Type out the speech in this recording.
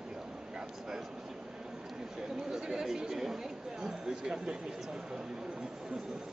Ganz weiß, Da muss ich wieder finden, ne? Das kann doch nicht sein.